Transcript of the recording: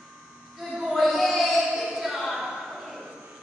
Good boy, yay, good job. Okay.